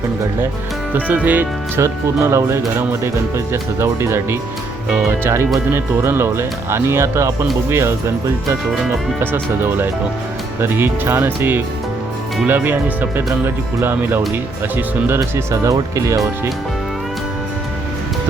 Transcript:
काढलं आहे. तसंच हे छत पूर्ण लावलं आहे घरामध्ये गणपतीच्या सजावटीसाठी. चारी बाजूने तोरण लावलं आहे आणि आता आपण बघूया गणपतीचा चौरंग आपण कसा सजवला आहे तो. तर ही छान अशी गुलाबी आणि सफेद रंगाची फुलं आम्ही लावली, अशी सुंदर अशी सजावट केली यावर्षी.